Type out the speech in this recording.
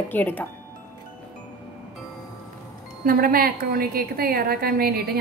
എടുക്കാം. നമ്മുടെ macaroni cake തയ്യാറാക്കാൻ വേണ്ടിയിട്ട്.